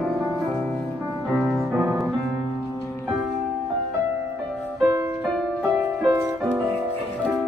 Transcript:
(no speech)